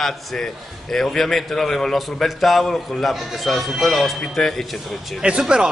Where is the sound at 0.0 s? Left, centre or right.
Centre.